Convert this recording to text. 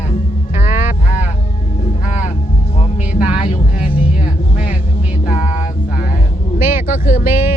ครับ ถ้าผมมีตาอยู่แค่นี้อะแม่มีตาสาย แม่ก็คือแม่